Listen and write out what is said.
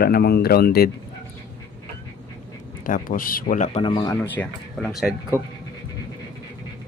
Wala namang grounded. Tapos wala pa namang ano siya, walang side coop.